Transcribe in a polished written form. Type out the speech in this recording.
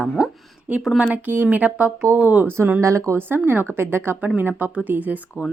ఇప్పుడు మనకి మినపప్పు సున్నుండల కోసం నేను ఒక పెద్ద కప్పటి మినపప్పు తీసేసుకొని.